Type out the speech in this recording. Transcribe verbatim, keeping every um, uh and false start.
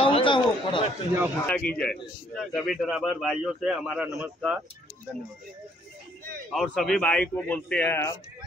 की जय। सभी ड्राइवर भाइयों से हमारा नमस्कार, धन्यवाद। और सभी भाई को बोलते हैं हम।